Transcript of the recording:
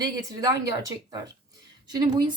Getirilen gerçekler. Şimdi bu